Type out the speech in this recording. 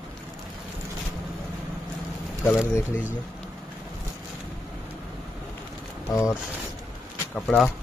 Colour देख लीजिए और कपड़ा।